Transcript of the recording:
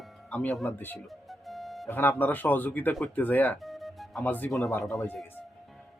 আমি আপনার দেশি লোক। এখন আপনারা সহযোগিতা করতে যাইয়া আমার জীবনে 12টা বাজে গেছে।